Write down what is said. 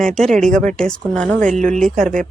అయితే రెడీగా పెట్టేసుకున్నాను. వెల్లుల్లి, కరివేపాకు.